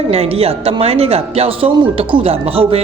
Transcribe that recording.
19ကသမိုင်းထဲကပျောက်ဆုံးမှုတစ်ခုသာမဟုတ်ဘဲ။